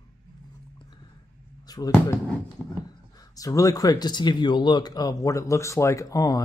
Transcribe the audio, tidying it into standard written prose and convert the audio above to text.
It's really quick. So really quick, just to give you a look of what it looks like on.